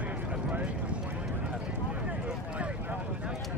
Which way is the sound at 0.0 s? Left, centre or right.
Right.